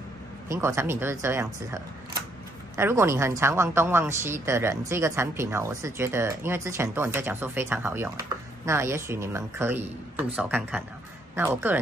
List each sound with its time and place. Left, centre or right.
0.5 s speech: centre